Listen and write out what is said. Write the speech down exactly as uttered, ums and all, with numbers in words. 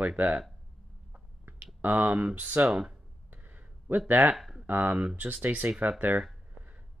Like that. Um, so, with that, um, just stay safe out there.